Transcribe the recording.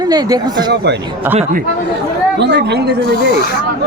টাকাও পাইনি। 50 ভাঙ গেছে।